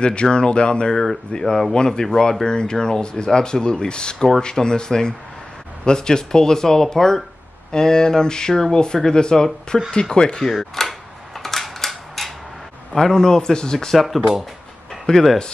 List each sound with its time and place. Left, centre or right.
0.0 s speech: left
1.4 s speech: centre
1.7 s speech: centre
10.6 s a sound: centre
12.9 s speech: centre
13.9 s speech: centre
15.1 s speech: left